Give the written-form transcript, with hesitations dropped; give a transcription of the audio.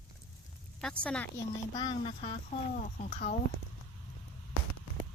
ลักษณะยังไงบ้างนะคะ ข้อของเขา